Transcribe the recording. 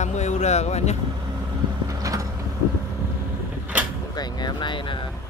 30 UR các bạn nhé. Khung cảnh ngày hôm nay là.